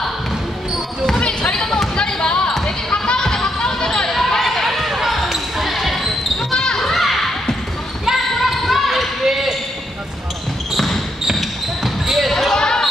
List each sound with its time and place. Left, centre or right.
1.2 s basketball bounce: left; by 6.0 s centre
6.5 s basketball bounce: centre
6.9 s a sound: centre
8.0 s basketball bounce: centre
11.3 s basketball bounce: centre
12.5 s basketball bounce: centre